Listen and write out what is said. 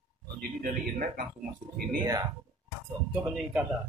Oh, jadi dari inlet langsung masuk sini ya, langsung. Itu menyingkat.